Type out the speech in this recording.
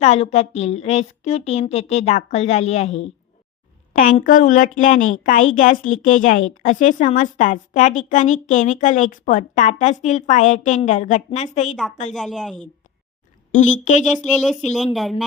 तालुक्यातील rescue team तेथे दाखल झाली आहे. टँकर उलटल्याने काही गॅस लिकेज आहेत असे समजताच त्या ठिकाणी chemical expert, Tata Steel fire tender घटनास्थळी दाखल झाले आहेत. लिकेज असलेले सिलेंडर.